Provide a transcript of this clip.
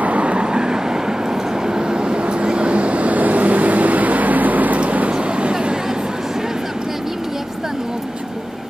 Сейчас обнови мне обстановочку.